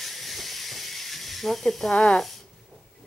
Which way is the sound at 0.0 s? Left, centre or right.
Centre.